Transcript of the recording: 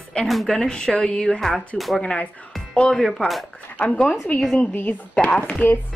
And I'm gonna show you how to organize all of your products. I'm going to be using these baskets.